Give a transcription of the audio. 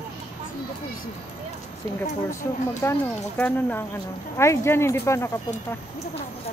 Singapore Zoo. Singapore Zoo. Magkano? Magkano na ang ano? Ay, dyan hindi pa nakapunta. Hindi ka pa nakapunta.